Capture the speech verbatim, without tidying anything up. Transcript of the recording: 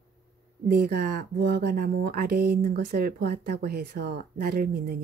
네가 무화과나무 아래에 있는 것을 보았다고 해서 나를 믿느냐?